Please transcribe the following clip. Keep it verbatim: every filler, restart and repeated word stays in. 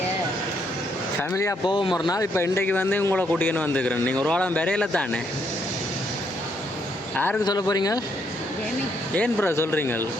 ஃபேமிலியாக போவோம் ஒரு நாள். இப்போ இன்றைக்கு வந்து உங்களை கூட்டிக்கின்னு வந்துக்கிறேன். நீங்கள் ஒரு வாரம் வரையில தானே? யாருக்கு சொல்ல போகிறீங்க? ஏன் ப்ரோ சொல்கிறீங்க?